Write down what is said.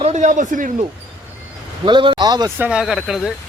അതുകൊണ്ട് ഞാൻ ബസ്സിലിരുന്നു. നിങ്ങൾ ആ ബസ്സാണ് ആ കിടക്കണത്.